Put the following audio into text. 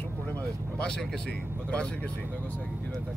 Es un problema de él. Pase el que sigue, pase el que sigue. Otra cosa que quiero destacar.